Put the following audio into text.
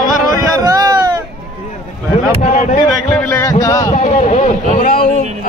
हो गया रे, पहला पेनल्टी देखने मिलेगा कहाँ?